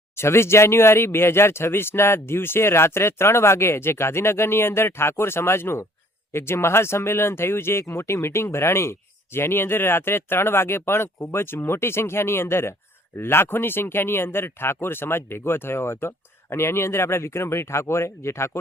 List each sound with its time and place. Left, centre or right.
0.2 s speech: left